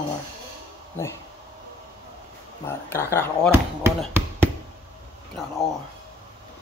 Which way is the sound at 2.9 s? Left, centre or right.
Centre.